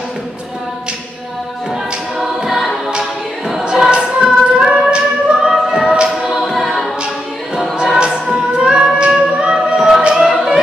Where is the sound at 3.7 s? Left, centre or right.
Right.